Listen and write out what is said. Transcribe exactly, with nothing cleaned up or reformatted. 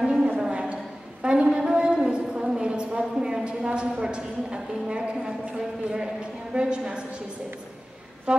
Finding Neverland. Finding Neverland the Musical made its world premiere in two thousand fourteen at the American Repertory Theater in Cambridge, Massachusetts.